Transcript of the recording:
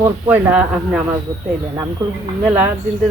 পয়লা আপনি আমার ঘুরতে এলেন, আমি খুব মেলা দিন ধরে।